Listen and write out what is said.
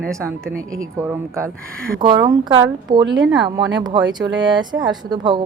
শান্তি নেই এই গরমকাল। গরমকাল পড়লে না মনে ভয় চলে আসে, আর শুধু ভগবান।